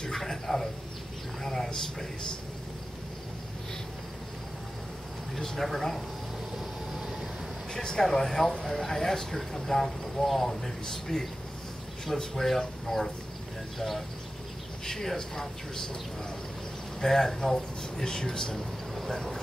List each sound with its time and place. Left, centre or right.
0.1 s a sound: centre
5.6 s speech: centre
6.6 s vehicle: centre
7.7 s a sound: left
8.0 s speech: centre
17.0 s speech: centre
18.0 s speech: left
18.9 s speech: centre